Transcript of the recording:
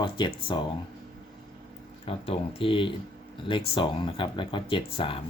72ก็ตรงที่เลข2นะครับ แล้วก็ 73